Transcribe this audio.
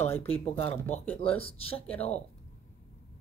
Like people got a bucket list, check it off.